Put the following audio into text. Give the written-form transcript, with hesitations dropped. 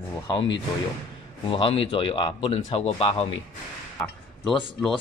5毫米左右，5毫米左右啊，不能超过8毫米啊。螺丝。